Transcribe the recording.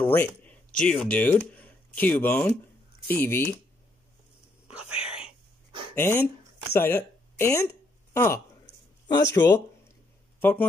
Grit, Geodude, Cubone, Eevee, Clefairy, and Psyduck, and, oh, that's cool. Pokemon.